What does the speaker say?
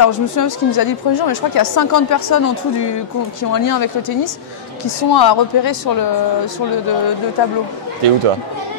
Alors je me souviens de ce qu'il nous a dit le premier jour, mais je crois qu'il y a 50 personnes en tout qui ont un lien avec le tennis qui sont à repérer sur le tableau. T'es où toi?